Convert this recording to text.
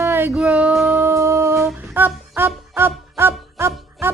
I grow up, up, up, up, up, up.